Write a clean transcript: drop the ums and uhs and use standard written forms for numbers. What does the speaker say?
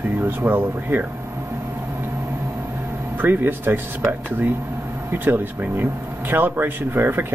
To you as well over here. Previous takes us back to the utilities menu. Calibration verification.